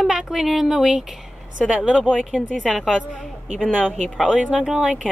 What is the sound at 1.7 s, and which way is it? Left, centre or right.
Speech, right.